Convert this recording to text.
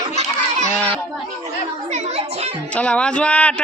चला, वाजवा.